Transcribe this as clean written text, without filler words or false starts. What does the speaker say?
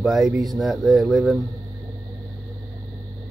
Babies and that there living.